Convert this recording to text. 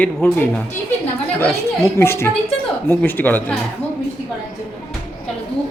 পেট ভরবেই না। টিফিন না, মানে ওই মুখ মিষ্টি। পরীক্ষা দিচ্ছে তো, মুখ মিষ্টি করার জন্য। হ্যাঁ, মুখ মিষ্টি করার জন্য। চলো দু।